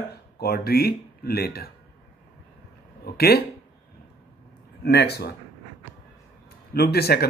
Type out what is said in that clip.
Quadrilateral. Okay, next one. Look the second.